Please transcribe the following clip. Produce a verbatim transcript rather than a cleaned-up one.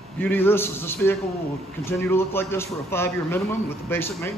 Beauty of this is this vehicle will continue to look like this for a five-year minimum with the basic maintenance.